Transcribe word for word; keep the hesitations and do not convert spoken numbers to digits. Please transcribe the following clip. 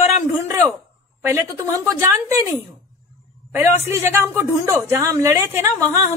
हम ढूंढ रहे हो, पहले तो तुम हमको जानते नहीं हो, पहले असली जगह हमको ढूंढो, जहां हम लड़े थे ना वहां।